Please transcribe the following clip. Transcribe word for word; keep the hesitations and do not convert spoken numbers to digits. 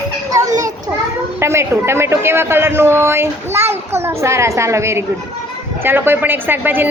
ટમેટું. ટમેટું. ટમેટું કેવા કલરનું હોય? લાલ કલર. સરસ, ચાલો, વેરી ગુડ. ચાલો, કોઈ પણ એક શાકભાજી.